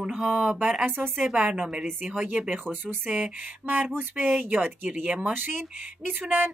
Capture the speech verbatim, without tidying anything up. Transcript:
ها بر اساس برنامه ریزی های به خصوص مربوط به یادگیری ماشین می‌تونن.